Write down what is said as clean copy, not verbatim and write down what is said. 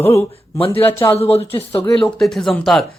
हळूहळू मंदिराच्या आजूबाजूचे सगळे लोक तेथे जमतात.